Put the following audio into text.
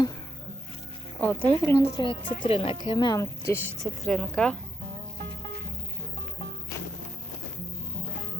O, ten wygląda trochę jak cytrynek. Ja miałam gdzieś cytrynka.